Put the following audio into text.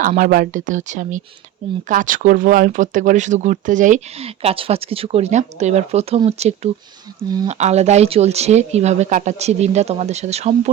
আমার বার্থডেতে হচ্ছে আমি কাজ করব। আমি প্রত্যেকবারই শুধু ঘুরতে যাই, কাজ ফাজ কিছু করি না। তো এবার প্রথম হচ্ছে একটু আলাদাই চলছে, কিভাবে কাটাচ্ছি দিনটা তোমাদের সাথে সম্পূর্ণ।